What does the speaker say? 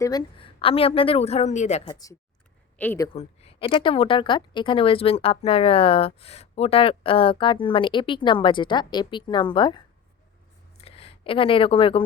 দেবেন। আমি আপনাদের উদাহরণ দিয়ে দেখাচ্ছি। এই দেখুন, এটা একটা ভোটার কার্ড। এখানে ওয়েস্ট বেঙ্গল আপনার ভোটার কার্ড মানে এপিক নাম্বার, যেটা এপিক নাম্বার, এখানে এরকম এরকম।